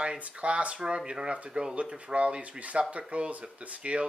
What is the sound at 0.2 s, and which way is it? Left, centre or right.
Speech, right.